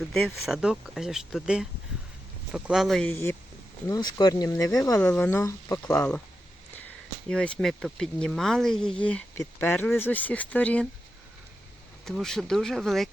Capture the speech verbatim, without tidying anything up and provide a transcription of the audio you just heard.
Туди, в садок, аж туди поклало її, ну, з корнем не вивалило, але поклало. І ось ми попіднімали її, підперли з усіх сторін, тому що дуже велика.